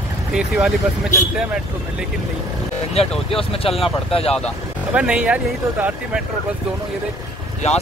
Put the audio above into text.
AC वाली बस में चलते हैं मेट्रो में, लेकिन नहीं, झंझट होती है उसमें, चलना पड़ता है ज़्यादा। अबे नहीं यार, यही तो उतारती मेट्रो बस दोनों, ये देख। यहाँ।